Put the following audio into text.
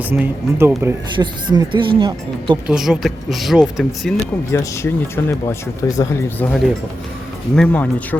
Добре, щось в ціні тижня, тобто з жовтим цінником я ще нічого не бачу. То й взагалі нема нічого.